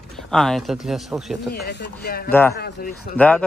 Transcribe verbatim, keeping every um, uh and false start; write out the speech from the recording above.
А, это для салфеток. Нет, это для Да. одноразовых салфеток. Да, да.